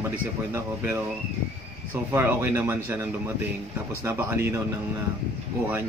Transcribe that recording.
Ma-disappoint ako, pero so far okay naman siya nang dumating. Tapos napakalinaw ng kuha niya.